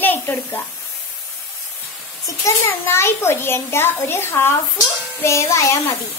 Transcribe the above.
ഇട്ടുകൊടുക്കുക. Chicken നന്നായി പൊരിയണ്ട, ഒരു half വേവായാൽ മതി.